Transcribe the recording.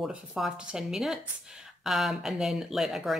Water for 5 to 10 minutes, and then let a grown